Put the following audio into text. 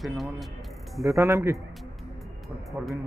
দেউতাৰ নাম কি? প্ৰবীণ।